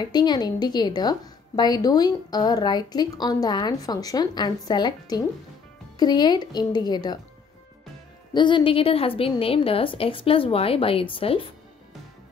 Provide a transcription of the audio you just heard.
Selecting an indicator by doing a right click on the AND function and selecting create indicator. This indicator has been named as X plus Y by itself.